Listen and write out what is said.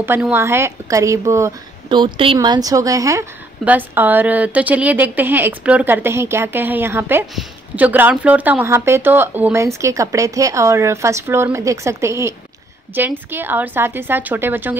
Open हुआ है, करीब 2-3 मंथ्स हो गए हैं बस। और तो चलिए देखते हैं, एक्सप्लोर करते हैं क्या क्या है यहाँ पे। जो ग्राउंड फ्लोर था वहाँ पे तो वुमेंस के कपड़े थे और फर्स्ट फ्लोर में देख सकते हैं जेंट्स के और साथ ही साथ छोटे बच्चों के।